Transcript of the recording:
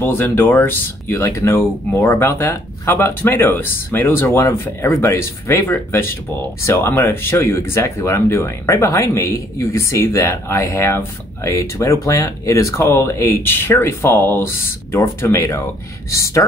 Indoors. You'd like to know more about that? How about tomatoes? Tomatoes are one of everybody's favorite vegetable. So I'm going to show you exactly what I'm doing. Right behind me, you can see that I have a tomato plant. It is called a Cherry Falls dwarf tomato. Start.